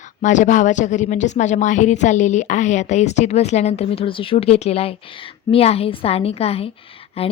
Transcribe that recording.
माझ्या भावाच्या घरी म्हणजेच माझ्या माहेरी चाललेली आहे. आता एसटीत बसल्यानंतर मी थोडंसं शूट घेतलेलं आहे. मी आहे, सानिका आहे आणि.